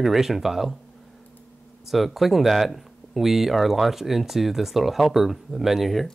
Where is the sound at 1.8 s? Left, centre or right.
Centre.